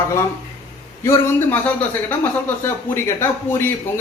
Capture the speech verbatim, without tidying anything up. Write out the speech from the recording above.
பார்க்கலாம். இவர் வந்து மசாலா தோசை கேட்டால் மசாலா தோசை, பூரி கேட்டால் பூரி, பொங்கல்.